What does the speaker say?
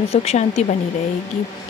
सुख शांति बनी रहेगी।